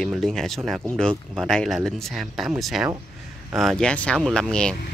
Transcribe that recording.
Thì mình liên hệ số nào cũng được. Và đây là Linh Sam 86, giá 65.000.